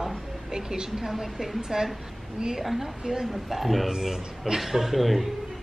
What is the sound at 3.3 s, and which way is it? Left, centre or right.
A woman's voice, centre.